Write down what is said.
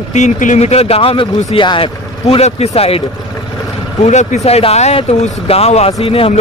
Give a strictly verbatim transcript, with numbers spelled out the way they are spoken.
तीन किलोमीटर गांव में घुसी आए पूरब की साइड, पूरब की साइड आए तो उस गांव वासी ने हम।